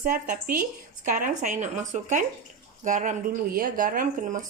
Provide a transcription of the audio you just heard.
Tapi sekarang saya nak masukkan garam dulu ya. Garam kena masuk.